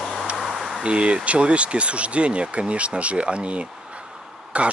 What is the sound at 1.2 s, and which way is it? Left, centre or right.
Speech, right.